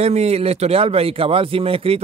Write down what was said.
Mi historial y cabal sí me he escrito.